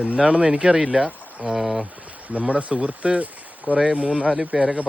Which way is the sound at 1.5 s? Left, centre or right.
Centre.